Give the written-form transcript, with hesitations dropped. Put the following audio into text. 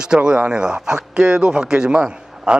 시더라고요, 아내가. 밖에도 밖에지만.